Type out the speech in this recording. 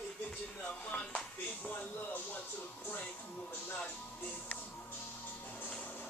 Bitch in the Armani fit. One love, one to the brain, Illuminati, bitch.